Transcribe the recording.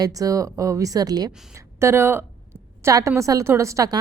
विसरली आहे. तर चाट मसाला थोडासा टाका.